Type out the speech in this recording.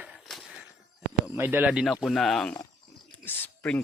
May dala din ako ng spring.